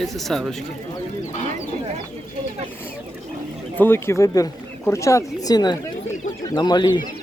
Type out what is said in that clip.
Цесарочки. Великий вибір курчат, ціни на малі.